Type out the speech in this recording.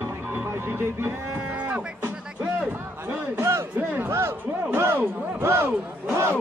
Vai, DJ Biel! Ei, ei, ei, oh, oh, oh, oh.